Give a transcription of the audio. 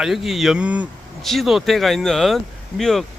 여기 염지도 대가 있는 미역.